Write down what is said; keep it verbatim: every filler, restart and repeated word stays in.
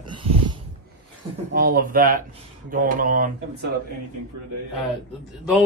All of that going on. I haven't set up anything for today yet. Uh, those.